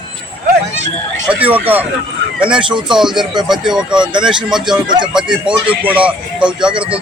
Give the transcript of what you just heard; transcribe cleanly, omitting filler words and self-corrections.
ప్రతి ఒక్క గణేష్ ఉత్సవాలు జరిపే ప్రతి ఒక్క గణేష్ నిమజ్జనానికి వచ్చే ప్రతి పౌరుడికి కూడా తగు జాగ్రత్తలు.